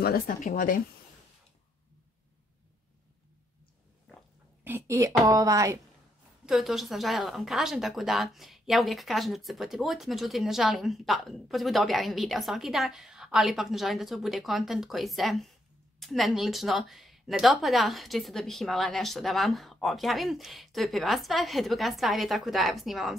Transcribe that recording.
Da se napijem vode. I to je to što sam željela da vam kažem, tako da ja uvijek kažem da ću se potruditi, međutim ne želim da potruditi da objavim video svaki dan, ali ipak ne želim da to bude content koji se meni lično ne dopada, čisto da bih imala nešto da vam objavim. To je prva stvar. Druga stvar je tako da evo snimam vam.